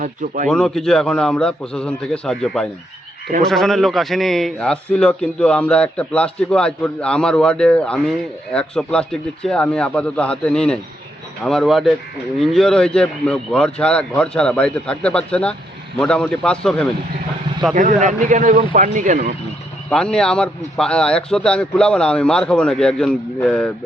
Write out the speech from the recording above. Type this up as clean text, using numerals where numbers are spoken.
সাহায্য পাইনি। কোনো কিছু এখনো আমরা প্রশাসন থেকে সাহায্য পাই না। তো প্রশাসনের লোক আসেনি? আসছিল, কিন্তু আমরা একটা প্লাস্টিকও আজ আমার ওয়ার্ডে আমি 100 প্লাস্টিক দিচ্ছে, আমি আপাতত হাতে নিই নাই। আমার ওয়ার্ডে ইনজিওর হয়েছে, ঘর ছাড়া বাড়িতে থাকতে পারছে না, মোটামুটি 500 ফ্যামিলি। তো আপনি কেন নেননি কেন এবং পাননি কেন আপনি? পাননি। আমার 100-তে আমি কুলাবো না, আমি মার খাবো নাকি একজন।